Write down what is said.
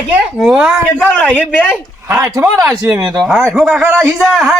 કે? વાહ. કેટલા લાગે બે? હાથમાં રાખીએ મેં તો. હા, એટલું કાકા રાખી જાય. હા.